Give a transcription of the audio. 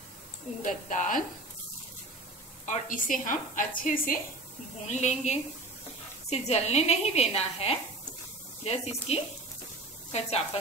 उड़द दाल और इसे हम अच्छे से भून लेंगे। इसे जलने नहीं देना है, जस्ट इसकी कच्चापन।